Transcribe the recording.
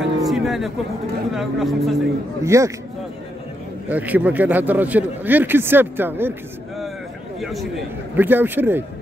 سيمانه ولا 5 أيام. ياك كما قال هذا الراجل غير كسابته، غير كساب. بيع وشراي. بيع وشراي.